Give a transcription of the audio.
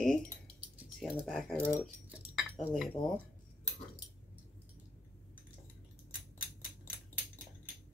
See on the back I wrote a label.